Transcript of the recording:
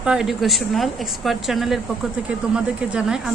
Educational expert চ্যানেলের পক্ষ থেকে তোমাদেরকে জানাই।